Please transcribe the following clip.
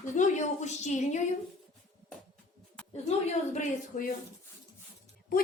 Знов його ущільнюю, знов його збризкую.